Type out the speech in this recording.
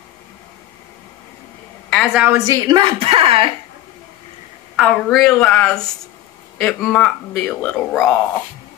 As I was eating my pie, I realized it might be a little raw.